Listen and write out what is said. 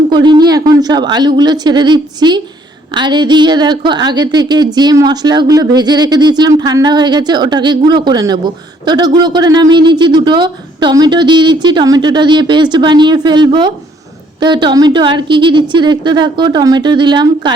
করিনি, এখন সব আলুগুলো ছেড়ে দিচ্ছি। আর এদিকে দেখো আগে থেকে যে মশলাগুলো ভেজে রেখে দিয়েছিলাম ঠান্ডা হয়ে গেছে, ওটাকে গুঁড়ো করে নেব। তো ওটা গুঁড়ো করে নামিয়ে নিচ্ছি। দুটো টমেটো দিয়ে দিচ্ছি, টমেটোটা দিয়ে পেস্ট বানিয়ে ফেলবো। তো টমেটো আর কি কি দিচ্ছি দেখতে থাকো। টমেটো দিলাম,